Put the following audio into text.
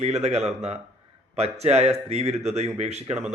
അശ്ലീലത കലർന്ന പച്ചയായ സ്ത്രീവിരുദ്ധതയും ഉപേക്ഷിക്കണമെന്ന്.